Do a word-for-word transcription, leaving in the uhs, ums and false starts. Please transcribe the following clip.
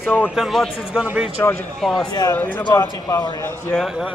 So ten watts is gonna be charging fast. uh, Yeah, in about charging power, yes. Yeah, yeah.